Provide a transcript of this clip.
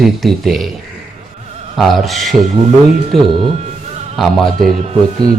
স্মৃতিতে। আর সেগুলোই তো আমাদের প্রতি।